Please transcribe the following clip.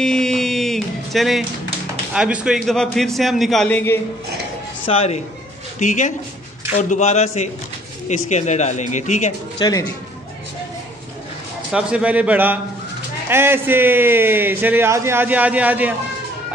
चलें अब इसको एक दफ़ा फिर से हम निकालेंगे सारे, ठीक है, और दोबारा से इसके अंदर डालेंगे, ठीक है। चलें जी, सबसे पहले बड़ा ऐसे, चलिए आ जाए आ जाए आ जाए आ जाए।